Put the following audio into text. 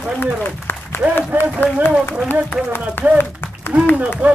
Compañeros, ese es el nuevo proyecto de nación y nosotros.